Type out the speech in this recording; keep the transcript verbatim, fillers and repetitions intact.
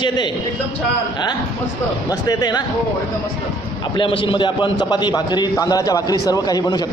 येते? एकदम छान. हा? मस्त. मस्त येते ना? हो, एकदम मस्त. आपल्या मशीनमध्ये आपण चपाती, भाकरी, तांदळाच्या भाकरी सर्व काही बनवू शकतो.